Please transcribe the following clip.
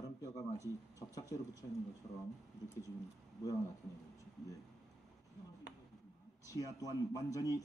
다른 뼈가 마치 접착제로 붙여 있는 것처럼 이렇게 지금 모양을 나타내고 있죠. 예. 치아 또한 완전히.